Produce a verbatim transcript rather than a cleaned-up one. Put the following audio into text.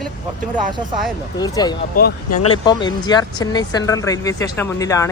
കുറച്ചും കൂടി ആശ്വാസമായല്ലോ. തീർച്ചയായും. അപ്പോൾ ഞങ്ങളിപ്പം M G R Chennai central railway സ്റ്റേഷന് മുന്നിലാണ്.